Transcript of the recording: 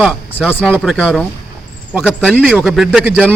శాసనాల ప్రకారం ఒక తల్లి ఒక బిడ్డకి జన్మ.